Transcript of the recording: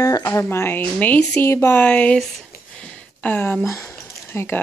Here are my Macy's buys. I got